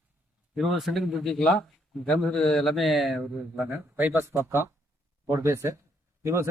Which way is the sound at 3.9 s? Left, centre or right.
Right.